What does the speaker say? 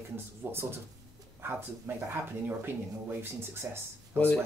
What sort of, how to make that happen in your opinion, or where you've seen success? Well,